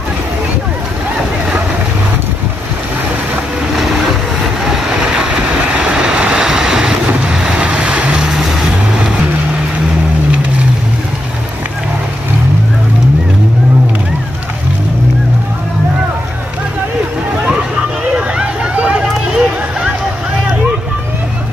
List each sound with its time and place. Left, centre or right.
3.7 s vehicle: centre
6.4 s waves: centre
7.1 s vehicle: centre
8.3 s vehicle: centre
18.1 s a sound: right